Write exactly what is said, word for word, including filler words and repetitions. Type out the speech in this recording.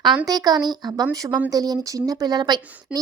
అంతేకాని అభం శుభం తెలియని చిన్న పిల్లలపై.